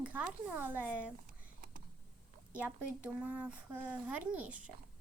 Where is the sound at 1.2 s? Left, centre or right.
Right.